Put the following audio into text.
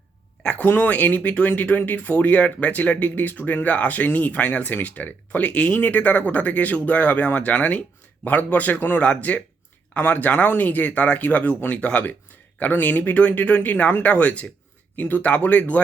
এখনও NEP 2020-র 4 ইয়ার bachelor degree স্টুডেন্টরা আসেনি ফাইনাল সেমিস্টারে। ফলে এই নেটে তারা কোথা থেকে এসে উদয় হবে আমার জানা নেই। ভারতবর্ষের কোনো রাজ্যে আমার জানাও নেই যে তারা কীভাবে উপনীত হবে, কারণ NEP 2020 নামটা হয়েছে, কিন্তু তা বলে দু